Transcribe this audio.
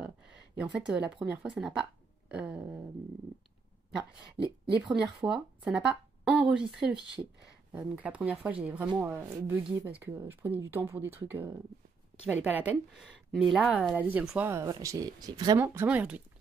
Et en fait, la première fois, ça n'a pas... Enfin, les premières fois, ça n'a pas enregistré le fichier. Donc la première fois, j'ai vraiment bugué parce que je prenais du temps pour des trucs qui valaient pas la peine. Mais là, la deuxième fois, voilà, j'ai vraiment, vraiment merdouillé.